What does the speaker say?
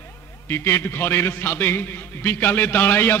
Ticket ঘরের ছাদে বিকালে দাঁড়াইয়া।